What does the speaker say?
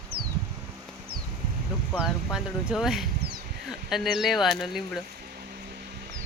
રૂપારું પાંદડું જોવે અને લેવાનો લીમડો.